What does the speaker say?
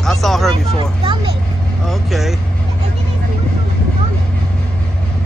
I saw her before. Okay.